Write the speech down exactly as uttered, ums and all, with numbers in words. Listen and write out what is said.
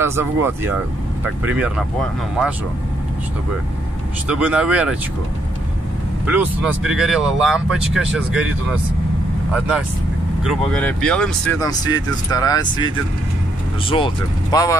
Раза в год я так примерно, ну, мажу, чтобы, чтобы на верочку. Плюс у нас перегорела лампочка. Сейчас горит у нас одна, грубо говоря, белым светом светит, вторая светит желтым. Пава.